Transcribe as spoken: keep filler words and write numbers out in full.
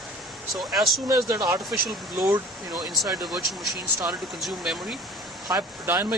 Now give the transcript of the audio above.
So as soon as that artificial load, you know, inside the virtual machine started to consume memory, dynamic